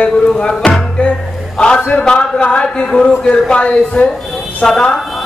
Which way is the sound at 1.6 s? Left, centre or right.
Left.